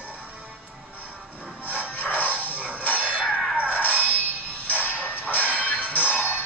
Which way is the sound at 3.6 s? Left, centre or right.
Right.